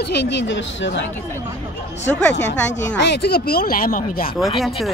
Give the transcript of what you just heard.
钱一斤这个柿子？10块钱3斤啊！哎，这个不用来嘛，回家。昨天吃的。